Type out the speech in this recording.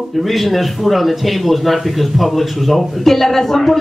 The reason there's food on the table is not because Publix was open. Que la razón por